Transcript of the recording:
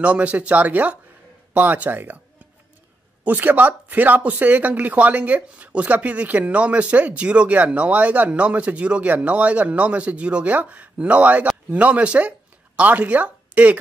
9 में से 4 गया 5 आएगा। उसके बाद फिर आप उससे एक अंक लिखवा लेंगे। उसका फिर देखिए 9 में से 0 गया 9 आएगा, 9 में से 0 गया 9 आएगा, 9 में से 0 गया 9 आएगा, 9 में से 8 गया 1।